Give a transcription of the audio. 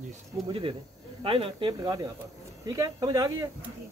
वो मुझे दे दें। आए ना, टेप लगा दें आप, ठीक है? समझ आ गई है?